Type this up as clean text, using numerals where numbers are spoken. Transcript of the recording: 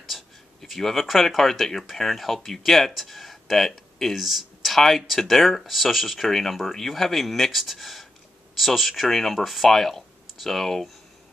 If you have a credit card that your parent helped you get that is tied to their social security number, you have a mixed social security number file. So